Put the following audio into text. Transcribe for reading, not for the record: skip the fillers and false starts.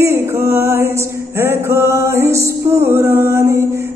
ख्वाहिश है ख्वाहिश पुरानी।